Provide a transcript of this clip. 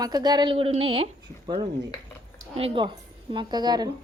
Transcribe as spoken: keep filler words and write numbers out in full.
మక్క గారెలు కూడా ఉన్నాయే. సూపర్ ఉంది. ఇగో మక్క గారెలు.